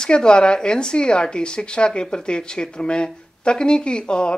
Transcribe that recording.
इसके द्वारा NCERT शिक्षा के प्रत्येक क्षेत्र में तकनीकी और